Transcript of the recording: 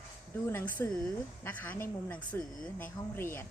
ดูหนังสือนะคะในมุมหนังสือในห้องเรียน